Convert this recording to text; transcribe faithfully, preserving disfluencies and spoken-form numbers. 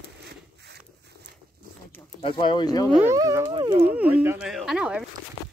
That's why I always yelled at her, because I was like, yo, I'm right down the hill. I know. Every